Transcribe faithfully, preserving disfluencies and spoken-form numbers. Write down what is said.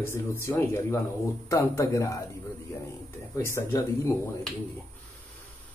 Queste lozioni che arrivano a ottanta gradi praticamente, poi sta già di limone, quindi.